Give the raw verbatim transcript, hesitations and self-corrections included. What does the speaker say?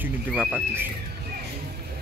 Tu ne devras pas toucher.